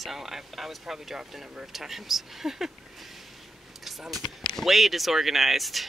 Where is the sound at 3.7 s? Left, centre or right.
Centre.